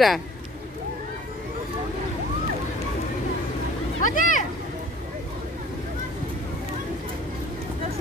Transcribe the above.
Hadi.